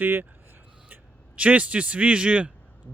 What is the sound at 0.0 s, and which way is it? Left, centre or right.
Speech, right.